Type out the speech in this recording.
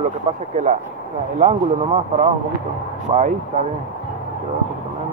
Lo que pasa es que el ángulo nomás para abajo un poquito. Va ahí, está bien. Un poquito menos.